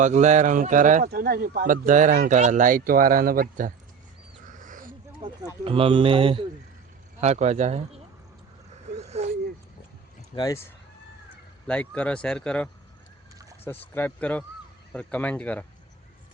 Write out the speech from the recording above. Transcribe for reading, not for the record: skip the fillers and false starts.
પગલા હેરાન કરે, બધા હેરાન કરે, લાઈટ વાળાને બધા. મમ્મી હાંકવા જાય. ગાઈસ, લાઈક કરો, શેર કરો, સબસ્ક્રાઈબ કરો और કમેન્ટ કરો.